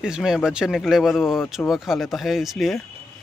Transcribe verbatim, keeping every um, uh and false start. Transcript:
इसमें बच्चे निकले बाद वो चूहा खा लेता है, इसलिए।